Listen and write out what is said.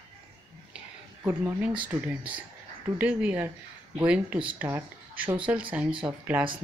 Good morning students. Today we are going to start Social Science of class